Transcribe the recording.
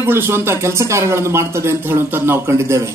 ಗೊಳಿಸುವಂತಹ ಕೆಲಸ ಕಾರ್ಯಗಳನ್ನು ಮಾಡ್ತದೆ ಅಂತ ಹೇಳುವಂತದ್ದು ನಾವು ಕಂಡಿದ್ದೇವೆ.